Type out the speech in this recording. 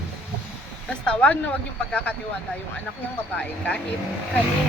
Basta wag na wag niyong pagkakatiwala yung anak niyong babae kahit kanino.